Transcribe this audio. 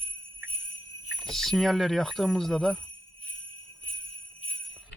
Sinyalleri yaktığımızda da.